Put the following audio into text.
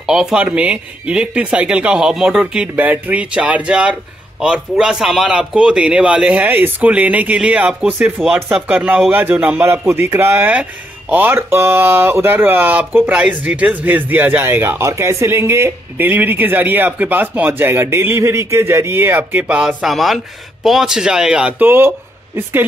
Offer में electric cycle का hub motor kit, battery, charger और पूरा सामान आपको देने वाले हैं। इसको लेने के लिए आपको सिर्फ व्हाट्सअप करना होगा, जो नंबर आपको दिख रहा है, और उधर आपको प्राइस डिटेल्स भेज दिया जाएगा। और कैसे लेंगे, डिलीवरी के जरिए आपके पास पहुंच जाएगा, डिलीवरी के जरिए आपके पास सामान पहुंच जाएगा। तो इसके